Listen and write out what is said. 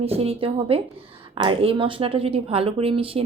মিশিয়ে নিতে হবে। আর এই মশলাটা যদি ভালো করে মিশিয়ে